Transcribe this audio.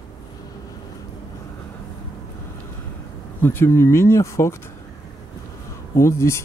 Но тем не менее, факт, он здесь.